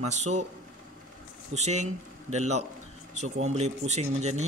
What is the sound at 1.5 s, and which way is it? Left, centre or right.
Speech, right.